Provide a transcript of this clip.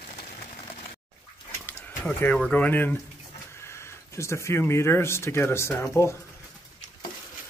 Okay, we're going in just a few meters to get a sample.